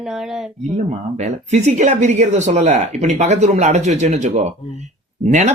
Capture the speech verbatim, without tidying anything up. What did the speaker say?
இல்லம்மா, வேலை பிசிக்கலா பிரிக்கிறத சொல்லல. இப்ப நீ பக்கத்து ரூம்ல அடைச்சு வச்சேன்னு வச்சுக்கோ, நினைப்பு.